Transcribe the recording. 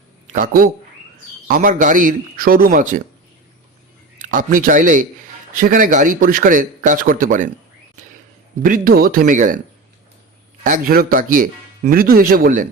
কাকু, আমার গাড়ির শোরুম আছে, আপনি চাইলে সেখানে গাড়ি পরিষ্কারের কাজ করতে পারেন। বৃদ্ধ থেমে গেলেন। এক ঝলক তাকিয়ে মৃদু হেসে বললেন,